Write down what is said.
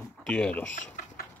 Tiedossa.